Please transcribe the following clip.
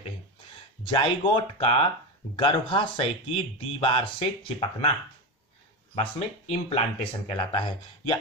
हैं। जाइगोट का गर्भाशय की दीवार से चिपकना बस में इम्प्लांटेशन कहलाता है। या।